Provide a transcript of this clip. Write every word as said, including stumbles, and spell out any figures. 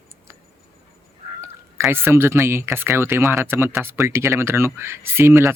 काही समजत नाही आहे कसं काय होतंय. महाराजचा पण तास पलटी केला मित्रांनो सेमीला.